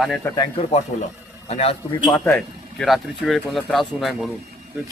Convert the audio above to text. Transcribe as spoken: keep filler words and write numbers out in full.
पाण्याचा टँकर पाठवला आणि आज तुम्ही पाहताय की रात्रीची वेळ कोणाला त्रास होऊ नये म्हणून.